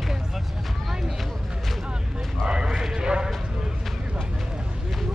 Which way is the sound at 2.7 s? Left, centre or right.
Centre.